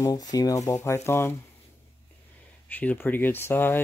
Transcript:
Female ball python. She's a pretty good size.